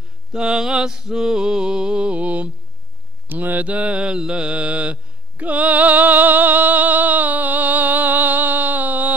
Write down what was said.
תעשו את אלה.